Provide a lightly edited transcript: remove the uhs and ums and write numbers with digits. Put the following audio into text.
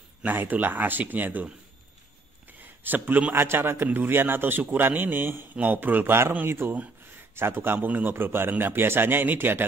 Nah, itulah asiknya itu. Sebelum acara kendurian atau syukuran ini ngobrol bareng itu. Satu kampung ini ngobrol bareng. Nah, biasanya ini